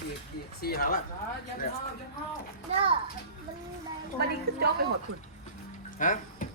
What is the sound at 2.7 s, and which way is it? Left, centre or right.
Speech, centre.